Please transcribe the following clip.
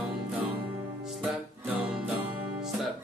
Down, slap, down, down, slap.